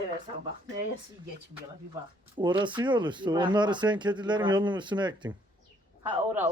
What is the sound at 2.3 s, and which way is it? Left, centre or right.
Speech, centre.